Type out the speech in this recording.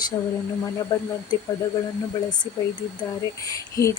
ಅವರನ್ನು ಮನಬಂದಂತೆ ಪದಗಳನ್ನು ಬಳಸಿ ಬೈದಿದ್ದಾರೆ. ಈ.